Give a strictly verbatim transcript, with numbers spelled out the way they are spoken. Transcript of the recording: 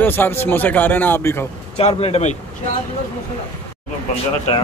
सब समोसे खा रहे हैं ना, आप भी खाओ। चार प्लेट है भाई। बंदे का टाइम।